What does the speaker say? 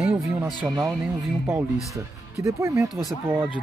Nem o vinho nacional, nem o vinho paulista. Que depoimento você pode